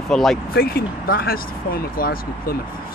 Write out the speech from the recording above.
For like thinking that has to form a Glasgow Plymouth.